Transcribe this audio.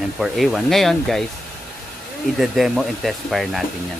M4A1. Ngayon guys, ide-demo and test fire natin yan.